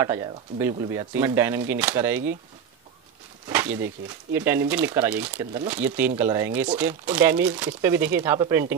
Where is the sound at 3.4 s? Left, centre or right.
Centre.